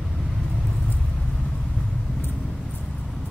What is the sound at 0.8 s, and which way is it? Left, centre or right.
Vehicle, left.